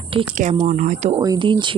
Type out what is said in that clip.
ঠিক কেমন হয়। তো ওই দিন।